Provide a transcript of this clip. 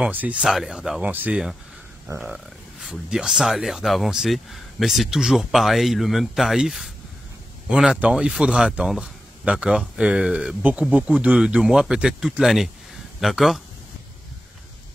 Avancer, ça a l'air d'avancer, hein. Faut le dire, ça a l'air d'avancer, mais c'est toujours pareil, le même tarif. On attend, il faudra attendre, d'accord? Beaucoup, beaucoup de mois, peut-être toute l'année, d'accord?